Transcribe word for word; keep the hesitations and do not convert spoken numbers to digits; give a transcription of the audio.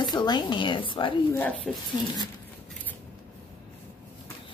Miscellaneous. Why do you have fifteen?